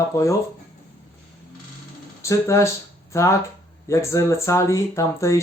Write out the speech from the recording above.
Napojów, czy też tak, jak zalecali tamtejsi.